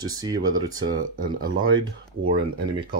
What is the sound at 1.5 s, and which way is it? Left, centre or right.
Speech, right.